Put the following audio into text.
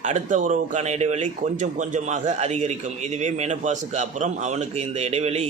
அடுத்த உறவுக்கான இடைவெளி கொஞ்சம் கொஞ்சமாக அதிகரிக்கும். இதுவே மெனோபாஸுக்கு அப்புறம் அவனுக்கு இந்த இடைவெளி.